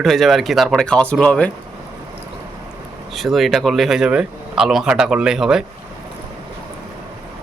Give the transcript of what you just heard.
হয়ে যাবে আর কি, তারপরে খাওয়া শুরু হবে। শুধু এটা করলেই হয়ে যাবে, আলু মাখাটা করলেই হবে।